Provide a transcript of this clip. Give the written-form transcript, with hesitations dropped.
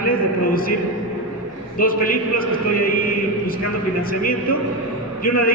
De producir dos películas que estoy ahí buscando financiamiento, y una de